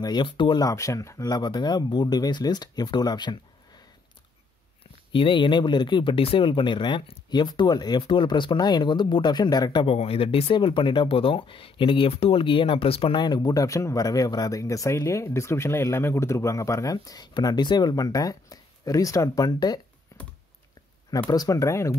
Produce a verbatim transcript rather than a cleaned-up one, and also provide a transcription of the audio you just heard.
F twelve option நல்லா பார்த்துங்க, boot device list F twelve option. இதே எனேபிள் இருக்குது. இப்போ டிசேபிள் பண்ணிடுறேன். F twelve F twelve press பண்ணால் எனக்கு வந்து பூட் ஆப்ஷன் டேரெக்டாக போகும். இதை டிசேபிள் பண்ணிட்டா போதும், எனக்கு எஃப் டுவெல்க்கு ஏன் நான் ப்ரெஸ் பண்ணால் எனக்கு பூட் ஆப்ஷன் வரவே வராது. இங்கே சைட்லேயே டிஸ்கிரிப்ஷனில் எல்லாமே கொடுத்துருப்பாங்க பாருங்கள். இப்போ நான் டிசேபிள் பண்ணிட்டேன். ரீஸ்டார்ட் பண்ணிட்டு நான் ப்ரெஸ் பண்ணுறேன், எனக்கு.